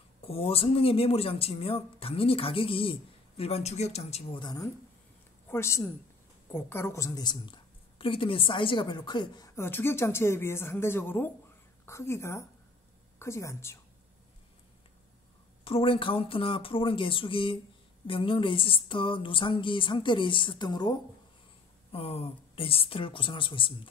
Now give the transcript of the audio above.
고성능의 메모리 장치이며 당연히 가격이 일반 주기억 장치보다는 훨씬 고가로 구성되어 있습니다. 그렇기 때문에 사이즈가 별로 주기억 장치에 비해서 상대적으로 크기가 크지가 않죠. 프로그램 카운터나 프로그램 계수기, 명령 레지스터, 누산기, 상태 레지스터 등으로 레지스터를 구성할 수 있습니다.